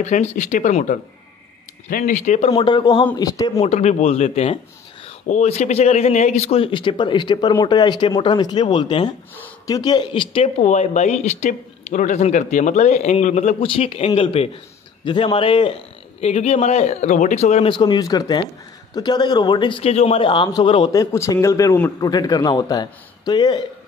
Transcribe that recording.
Friends stepper motor. Friend stepper motor को हम step motor भी बोल देते हैं। वो इसके पीछे का रीज़न ये है कि इसको स्टेपर मोटर या स्टेप मोटर हम इसलिए बोलते हैं क्योंकि ये step by step rotation करती है। मतलब ये एंगल, मतलब कुछ ही एंगल पे, जैसे हमारे क्योंकि हमारे रोबोटिक्स वगैरह में इसको हम यूज़ करते हैं, तो क्या होता है कि रोबोटिक्स के जो हमारे आर्म्स वगैरह होते हैं कुछ एंगल पे रोटेट करना होता है, तो ये।